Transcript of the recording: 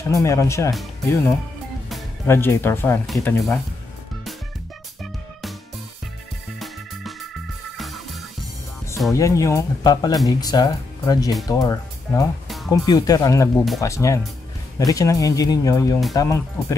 Ano meron siya? Ayun, no? Radiator fan. Kita nyo ba? So, yan yung nagpapalamig sa radiator, no? Computer ang nagbubukas niyan. Na-reach ng engine ninyo yung tamang